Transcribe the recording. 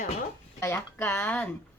약간.